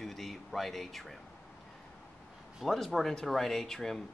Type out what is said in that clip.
The right atrium. Blood is brought into the right atrium.